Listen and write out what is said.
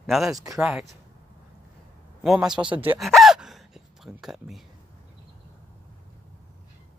Now that it's cracked, what am I supposed to do? Ah! It fucking cut me.